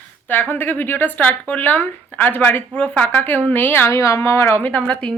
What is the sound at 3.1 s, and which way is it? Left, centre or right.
Speech, left.